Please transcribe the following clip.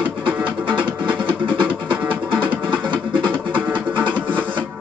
(no speech)